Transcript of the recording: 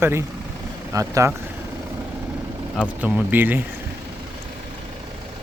А так, автомобілі.